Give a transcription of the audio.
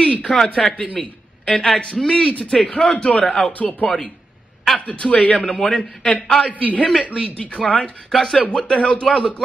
Contacted me and asked me to take her daughter out to a party after 2 a.m. in the morning, and I vehemently declined. I said, what the hell do I look like?